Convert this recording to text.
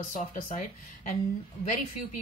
softer side, and very few people.